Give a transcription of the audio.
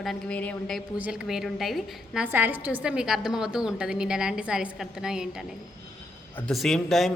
వేరే ఉంటాయి, పూజలకు వేరే ఉంటాయి. నా శారీస్ చూస్తే మీకు అర్థమవుతూ ఉంటుంది నేను ఎలాంటి శారీస్ కడుతున్నా ఏంటనేది. At the same time.